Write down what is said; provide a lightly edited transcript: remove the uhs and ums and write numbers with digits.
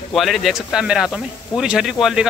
Quality देख सकता है मेरे हाथों में, पूरी झर्री क्वालिटी का।